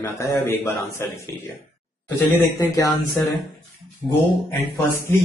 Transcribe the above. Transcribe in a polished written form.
में आता है। अब एक बार आंसर लिख लीजिए। तो चलिए देखते हैं क्या आंसर है। Go and firstly.